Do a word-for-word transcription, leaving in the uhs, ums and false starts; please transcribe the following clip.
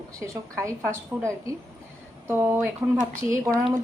সেসব খাই, fast food আর কি। তো এখন ভাবছি এই গরমের মধ্যে।